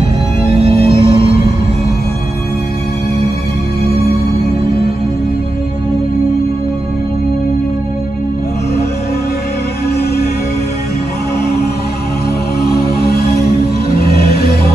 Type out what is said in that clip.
(no speech)